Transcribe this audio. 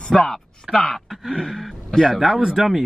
Stop. Stop. Yeah, that was dummy.